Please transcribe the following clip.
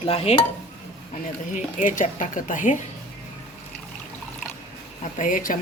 आहे आणि आता हे याच्यात टाकत आहे. आता याच्या.